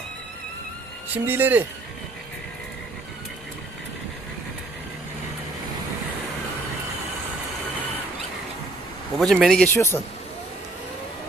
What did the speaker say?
Şimdi ileri. Babacım beni geçiyorsun.